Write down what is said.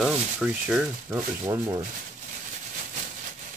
I'm pretty sure. No, there's one more.